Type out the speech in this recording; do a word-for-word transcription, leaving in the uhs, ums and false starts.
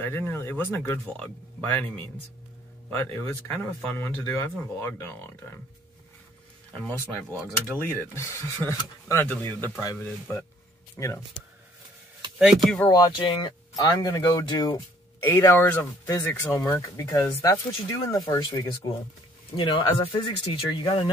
I didn't really, it wasn't a good vlog by any means, but it was kind of a fun one to do. I haven't vlogged in a long time. And most of my vlogs are deleted. They're not deleted, they're privated, but, you know. Thank you for watching. I'm gonna go do eight hours of physics homework because that's what you do in the first week of school. You know, as a physics teacher, you gotta know.